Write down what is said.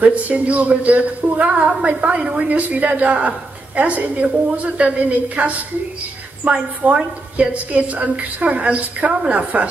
Fritzchen jubelte: Hurra, mein Balduin ist wieder da. Erst in die Hose, dann in den Kasten. Mein Freund, jetzt geht's ans Körmlerfasten.